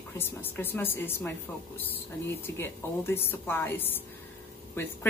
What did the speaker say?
Christmas. Christmas is my focus. I need to get all these supplies with Christmas.